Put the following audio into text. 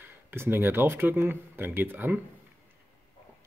Bisschen länger draufdrücken, dann geht's an.